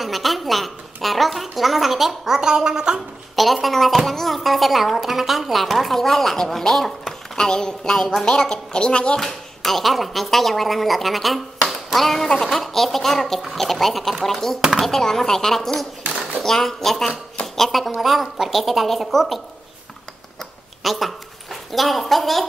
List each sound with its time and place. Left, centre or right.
0.0 s a woman's voice: centre
3.3 s a woman's voice: centre
8.3 s a woman's voice: left
9.2 s a woman's voice: centre
14.6 s speech: centre
14.9 s a woman's voice: centre
20.8 s speech: centre